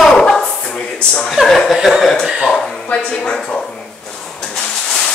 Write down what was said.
Can we get some cotton? What do you want? Cotton.